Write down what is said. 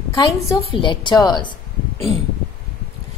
Kinds of letters.